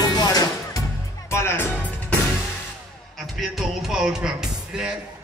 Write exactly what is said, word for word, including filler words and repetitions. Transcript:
Father, balance. I Spain Town forward from. There.